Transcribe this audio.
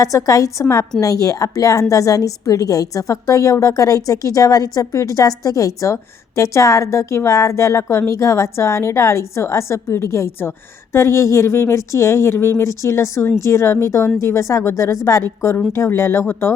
त्याचं काहीच माप नाही आहे, आपल्या अंदाजानेच पीठ घ्यायचं. फक्त एवढं करायचं की ज्वारीचं पीठ जास्त घ्यायचं, त्याच्या अर्ध किंवा अर्ध्याला कमी गव्हाचं आणि डाळीचं असं पीठ घ्यायचं. तर ही हिरवी मिरची आहे, हिरवी मिरची, लसूण, जिरं मी 2 दिवस अगोदरच बारीक करून ठेवलेलं होतं.